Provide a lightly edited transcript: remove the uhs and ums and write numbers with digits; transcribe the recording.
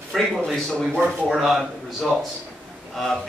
Frequently, so we work forward on results.